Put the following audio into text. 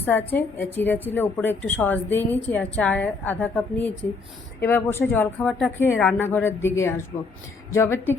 আছে, চিড়ে চিলে উপরে একটু সস দিয়ে নিয়েছি আর চা আধা কাপ নিয়েছি। এবার বসে জলখাবারটা খেয়ে রান্নাঘরের দিকে আসবো। যবের থেকে।